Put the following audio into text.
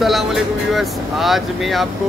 अस्सलाम वालेकुम व्यूअर्स, आज मैं आपको